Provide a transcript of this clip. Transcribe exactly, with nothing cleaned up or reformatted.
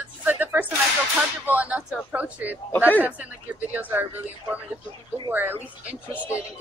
It's like the first time I feel comfortable enough to approach it. Okay. That's why I'm saying like your videos are really informative for people who are at least interested in.